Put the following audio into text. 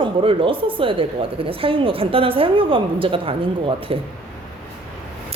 뭐를 넣었었어야 될 것 같아. 그냥 사용료, 간단한 사용료가 문제가 다 아닌 것 같아.